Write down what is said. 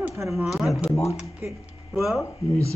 Put them on. You gotta put them on? Okay. Well, You need